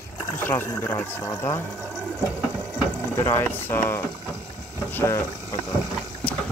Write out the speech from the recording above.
Ну, сразу набирается вода. Набирается уже вода.